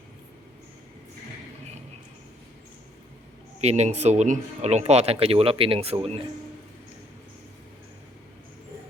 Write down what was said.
ปี10หลวงพ่อท่านก็อยู่แล้วปี10เนี่ย